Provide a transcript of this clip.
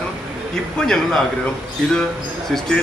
ഇപ്പോൾ ഞങ്ങളുടെ ആഗ്രഹം ഇത് സിസ്റ്റേഴ്സ്.